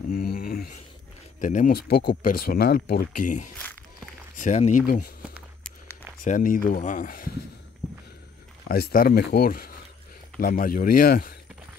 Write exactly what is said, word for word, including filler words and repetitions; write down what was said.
Mm, tenemos poco personal porque se han ido, se han ido a, a estar mejor. La mayoría.